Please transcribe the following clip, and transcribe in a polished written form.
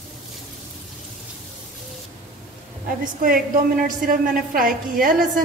अब इसको 1-2 मिनट सिर्फ मैंने फ्राई किया है लहसुन।